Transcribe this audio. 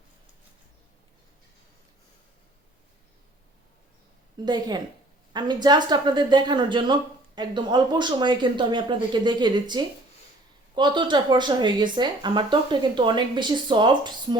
দেখেন, আমি জাস্ট আপনাদের দেখানোর জন্য একদম অল্প সময়ে কিন্তু আমি আপনাদেরকে দেখিয়ে দিচ্ছি কতটা ফর্সা হয়ে গেছে। আমার ত্বকটা কিন্তু অনেক বেশি সফট।